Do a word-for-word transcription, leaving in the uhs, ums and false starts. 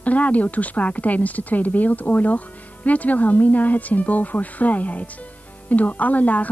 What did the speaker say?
Radiotoespraken tijdens de Tweede Wereldoorlog werd Wilhelmina het symbool voor vrijheid, een door alle lagen.